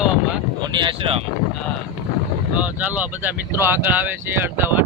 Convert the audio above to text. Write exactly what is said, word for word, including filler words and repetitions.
ધોની આશ્રમ. હા, તો ચાલો, આ બધા મિત્રો આગળ આવે છે, અડધા.